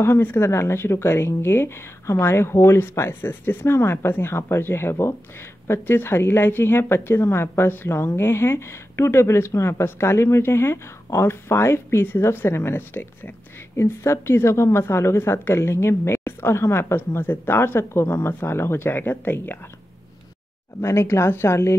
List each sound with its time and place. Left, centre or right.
0.0 s a woman's voice: left
13.7 s a woman's voice: left
20.8 s a woman's voice: left